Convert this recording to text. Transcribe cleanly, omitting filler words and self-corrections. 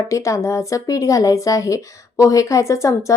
वाटी तांदळाचं पीठ घालायचं आहे. पोहे खायचा चमचा.